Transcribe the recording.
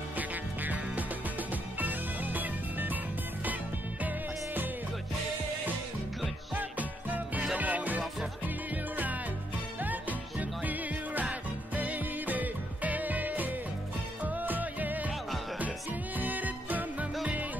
Good shit. Good shit. Feel right, let you feel right, baby. Hey, oh yeah. Get it from the main.